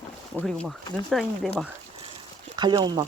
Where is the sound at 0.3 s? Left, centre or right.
Centre.